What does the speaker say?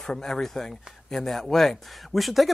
From everything in that way. We should think